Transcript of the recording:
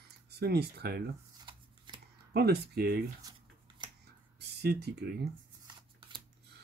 Sonistrelle, Pandaspiègle, Psytigri.